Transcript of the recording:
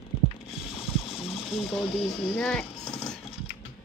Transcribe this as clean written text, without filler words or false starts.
Dingle these nuts.